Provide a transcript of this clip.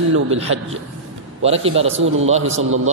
بالحج، وركب رسول الله صلى الله.